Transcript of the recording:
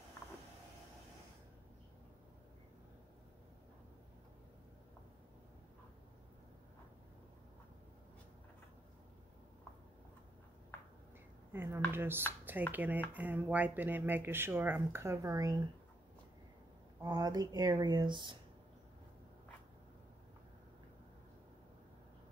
And I'm just taking it and wiping it, making sure I'm covering all the areas.